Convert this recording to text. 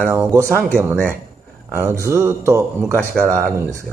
御三家もね、ずっと昔からあるんですけど。